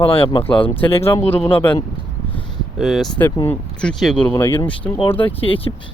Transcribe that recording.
Falan yapmak lazım. Telegram grubuna ben STEPN Türkiye grubuna girmiştim. Oradaki ekip